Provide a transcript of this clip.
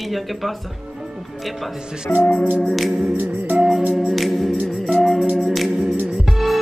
¿Qué pasa? ¿Qué pasa?